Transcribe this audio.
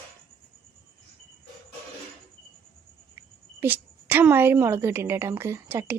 ഇഷ്ടമായൊരു മുളക് കിട്ടിയിട്ടുണ്ട് കേട്ടോ നമുക്ക് ചട്ടി.